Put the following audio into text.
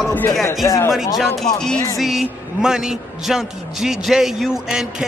Follow me at Easy Money Junkie, Easy Money Junkie, G-J-U-N-K.